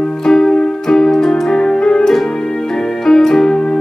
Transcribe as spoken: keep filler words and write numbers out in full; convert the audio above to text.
(no speech)